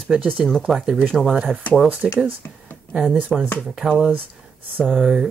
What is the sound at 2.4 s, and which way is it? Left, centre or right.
Speech, left.